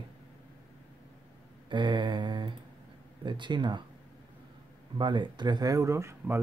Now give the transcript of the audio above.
De China vale 13 euros, ¿vale?